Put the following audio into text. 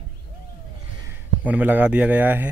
उनमें लगा दिया गया है।